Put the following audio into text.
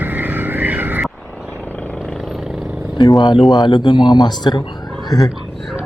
May walo-walo dun mga master, oh.